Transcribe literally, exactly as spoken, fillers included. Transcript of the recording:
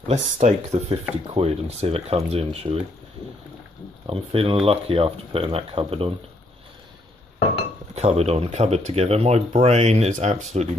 Let's stake the fifty quid and see if it comes in, shall we? I'm feeling lucky after putting that cupboard on. Cupboard on, cupboard together. My brain is absolutely